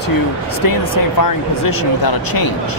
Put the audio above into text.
To stay in the same firing position without a change.